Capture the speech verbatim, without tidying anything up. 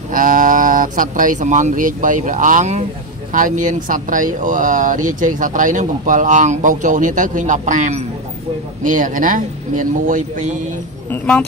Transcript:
អឺក្សត្រីសមន្តរាជបីព្រះអង្គ ហើយមានក្សត្រីរាជ័យក្សត្រីហ្នឹងប្រាំពីរអង្គ បូកចូលគ្នាទៅឃើញដប់ប្រាំនេះ ឃើញណា មានមួយ ពីរ បង។